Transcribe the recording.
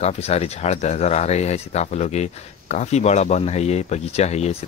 काफ़ी सारे झाड़ नज़र आ रहे हैं सीताफलों के। काफ़ी बड़ा वन है ये, बगीचा है ये।